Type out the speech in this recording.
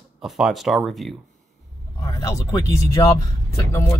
A 5-star review. All right, that was a quick, easy job. Took no more